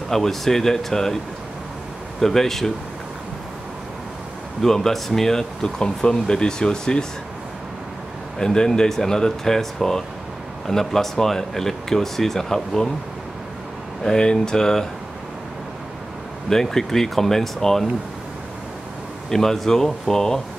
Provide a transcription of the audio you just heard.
I would say that the vet should do a blood smear to confirm babesiosis, and then there is another test for anaplasma, ehrlichiosis and heartworm, and then quickly commence on Imazol for